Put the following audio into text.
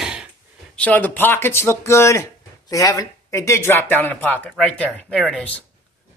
So the pockets look good. They haven't, it did drop down in the pocket right there. There it is.